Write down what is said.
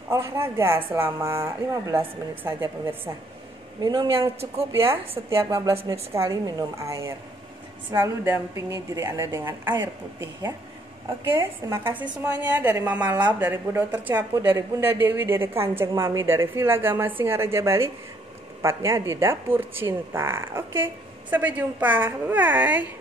Olahraga selama 15 menit saja pemirsa. Minum yang cukup ya, setiap 15 menit sekali minum air. Selalu dampingi diri Anda dengan air putih ya. Oke, terima kasih semuanya dari Mama Love, dari Bu Dokter Capu, dari Bunda Dewi, dari Kanjeng Mami, dari Villa Gama Singaraja Bali, tepatnya di Dapur Cinta. Oke, sampai jumpa. Bye-bye.